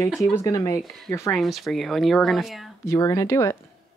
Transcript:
JT was going to make your frames for you, and you were going to do it.